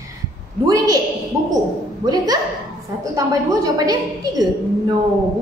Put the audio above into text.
RM2 buku. Boleh ke? 1 tambah 2 jawapan dia 3. No.